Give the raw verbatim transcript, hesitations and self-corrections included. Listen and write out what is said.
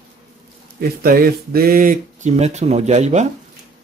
Esta es de Kimetsu no Yaiba.